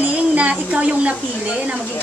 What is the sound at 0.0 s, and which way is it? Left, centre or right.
Child singing, right.